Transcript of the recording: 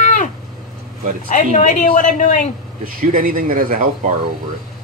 But it's I have no idea what I'm doing. Just shoot anything that has a health bar over it.